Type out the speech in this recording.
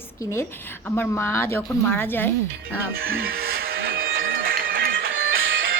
স্কিনের। আমার মা যখন মারা যায়।